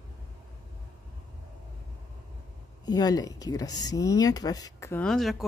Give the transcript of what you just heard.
E olha aí que gracinha que vai ficando. Já